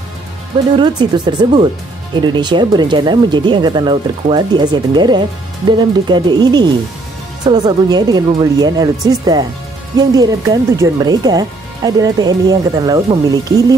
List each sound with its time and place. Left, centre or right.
0.7 s speech: centre